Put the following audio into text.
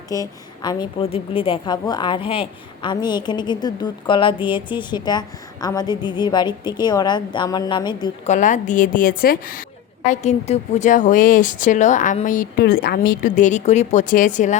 আমি প্রদীপগুলি দেখাবো। আর হ্যাঁ, আমি এখানে কিন্তু দুধ কলা দিয়েছি, সেটা আমাদের দিদির বাড়ির থেকে ওরা আমার নামে দুধ কলা দিয়ে দিয়েছে। তাই কিন্তু পূজা হয়ে এসছিলো, আমি একটু দেরি করে পৌঁছেছিলাম।